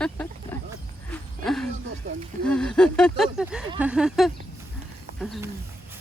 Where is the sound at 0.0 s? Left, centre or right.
Centre.